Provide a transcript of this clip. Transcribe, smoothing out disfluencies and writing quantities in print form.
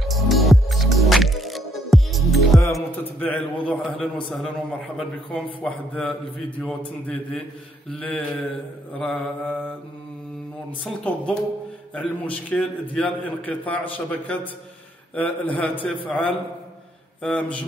متتبعي الوضوح، أهلا وسهلا ومرحبا بكم في واحد الفيديو تنديدي اللي راه نسلطوا الضوء على المشكل ديال انقطاع شبكة الهاتف على.